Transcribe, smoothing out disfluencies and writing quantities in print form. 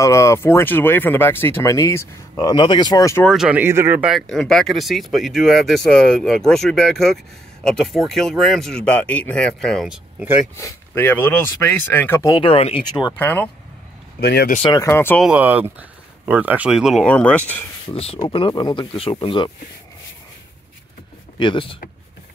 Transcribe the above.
4 inches away from the back seat to my knees. Nothing as far as storage on either the back of the seats, but you do have this grocery bag hook up to 4 kilograms, which is about 8.5 pounds. Okay. Then you have a little space and cup holder on each door panel. Then you have the center console, or it's actually a little armrest. Does this open up? I don't think this opens up. Yeah, this.